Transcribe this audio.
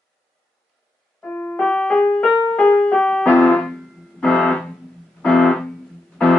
(no speech)